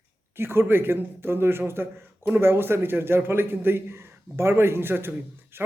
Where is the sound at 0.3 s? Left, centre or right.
Right.